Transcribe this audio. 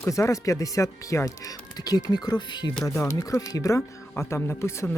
Зараз 55. Такі як мікрофібра, да, мікрофібра, а там написано.